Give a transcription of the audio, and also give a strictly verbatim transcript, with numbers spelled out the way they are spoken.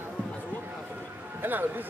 Ɛna this.